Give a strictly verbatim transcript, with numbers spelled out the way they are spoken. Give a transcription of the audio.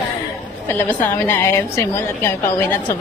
Palabas na kami ng I F C Mall at kami pauwi na.